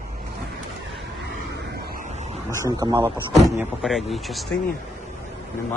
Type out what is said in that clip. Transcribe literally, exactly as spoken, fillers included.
Машинка мала пошкодження по передній частині. Нема.